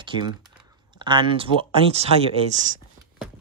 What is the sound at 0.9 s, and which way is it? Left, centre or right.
Speech, centre.